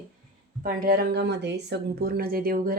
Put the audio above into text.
पांढऱ्या रंगामध्ये संपूर्ण जे देवघर.